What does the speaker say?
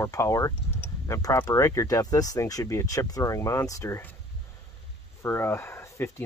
Power and proper Reichert depth, this thing should be a chip throwing monster for a 50.